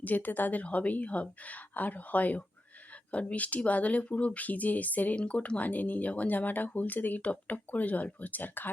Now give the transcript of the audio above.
যেতে তাদের হবেই হবে, আর হয়ও। কারণ বৃষ্টি বাদলে পুরো ভিজে এসছে, রেনকোট মানেনি। যখন জামাটা খুলছে দেখি টপ টপ করে জল পড়ছে। আর।